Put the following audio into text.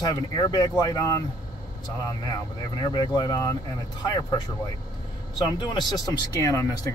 Have an airbag light on. It's not on now, but they have an airbag light on and a tire pressure light. So I'm doing a system scan on this thing.